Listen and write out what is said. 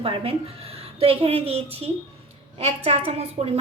পারবেন। তো এখানে দিয়েছি 1 চা চামচ পরিমাণ।